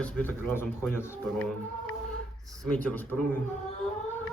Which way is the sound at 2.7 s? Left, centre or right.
Centre.